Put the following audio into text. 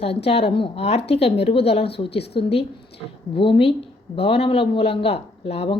సంచారము ఆర్థిక మెరుగుదలను సూచిస్తుంది. భూమి, భవనముల మూలంగా లాభం.